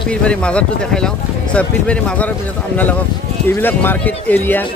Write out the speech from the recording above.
পীৰবাৰী মাজাৰটো দেখাই লওঁ। পীৰবাৰী মাজাৰৰ পিছত আপোনালোকক এইবিলাক মাৰ্কেট এৰিয়া।